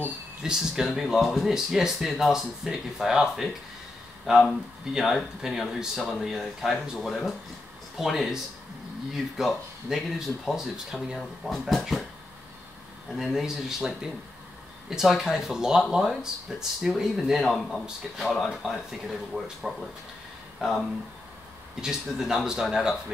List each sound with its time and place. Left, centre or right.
0.4 s speech: centre
13.1 s speech: centre
21.8 s speech: centre